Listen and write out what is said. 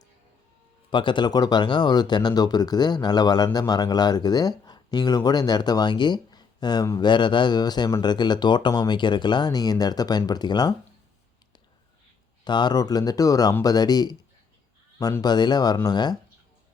பக்கத்தில் கூட பாருங்கள், ஒரு தென்னந்தோப்பு இருக்குது. நல்லா வளர்ந்த மரங்களாக இருக்குது. நீங்களும் கூட இந்த இடத்த வாங்கி வேறு ஏதாவது விவசாயம் பண்ணுறதுக்கு இல்லை தோட்டம் அமைக்கிறதுக்கெல்லாம் நீங்கள் இந்த இடத்த பயன்படுத்திக்கலாம். தார் ரோட்லேருந்துட்டு ஒரு 50 அடி மண் பாதையில் வரணுங்க.